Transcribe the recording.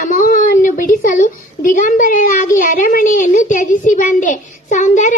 ಮೋಹವನ್ನು ಬಿಡಿಸಲು ದಿಗಂಬರಳಾಗಿ ಅರಮನೆಯನ್ನು ತ್ಯಜಿಸಿ ಬಂದೆ. ಸೌಂದರ್ಯ.